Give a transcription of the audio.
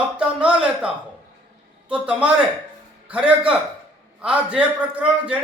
હપ્તા ન લેતા હો તો તમારે ખરેખર આ જે પ્રકરણ જેણે